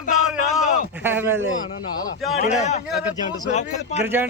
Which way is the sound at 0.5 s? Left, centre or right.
Centre.